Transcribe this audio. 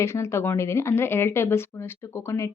ರೇಷನಲ್ಲಿ ತೊಗೊಂಡಿದ್ದೀನಿ. ಅಂದರೆ 2 ಟೇಬಲ್ ಸ್ಪೂನಷ್ಟು ಕೊಕೊನೆಟ್.